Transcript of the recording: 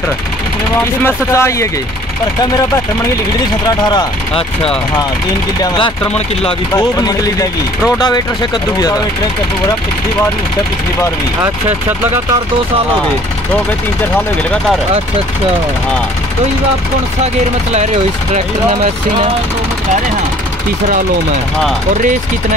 इसमें सच्चाई है कि पर मेरा 72 मन की लिखी थी 17-18। अच्छा। हाँ, 3 किलो में 72 मन किला की खूब निकली थी। रोटावेटर से कद्दू किया था? रोटावेटर कद्दू करा पिछली बार भी, उसका पिछली बार भी। अच्छा, लगातार 2 साल हो गए। 2 के 3-4 साल हो गए लगातार। अच्छा। हाँ। तो ये आप कौन सा गेयर में चला रहे हो इस ट्रैक्टर में? मैसी ने चला रहे हैं तीसरा लो में। हाँ। और रेस कितना?